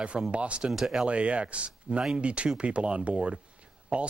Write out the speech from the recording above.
From Boston to LAX, 92 people on board. All.